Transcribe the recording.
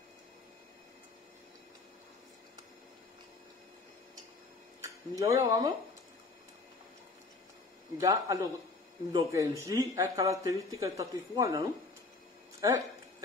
Y ahora vamos ya a lo que en sí es característica de esta Tijuana, ¿no? Es